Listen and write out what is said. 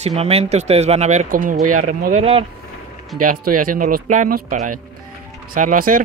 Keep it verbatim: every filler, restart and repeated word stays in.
Próximamente ustedes van a ver cómo voy a remodelar. Ya estoy haciendo los planos para empezarlo a hacer.